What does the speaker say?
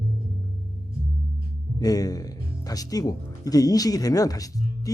예, 다시 띄고 이제 인식이 되면 다시.